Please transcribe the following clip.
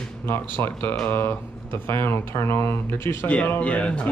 Knocks like the fan will turn on. Did you say that already? Yeah,